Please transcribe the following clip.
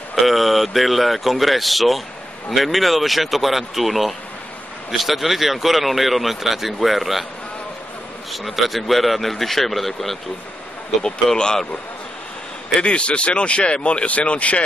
Del Congresso nel 1941. Gli Stati Uniti ancora non erano entrati in guerra, sono entrati in guerra nel dicembre del 41, dopo Pearl Harbor, e disse: se non c'è